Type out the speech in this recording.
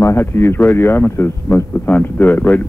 I had to use radio amateurs most of the time to do it.